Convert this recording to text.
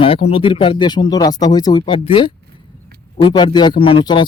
এখন নদীর পাড় দিয়ে সুন্দর রাস্তা হয়েছে, ওই পাড় দিয়ে এখন মানুষ চলাচল।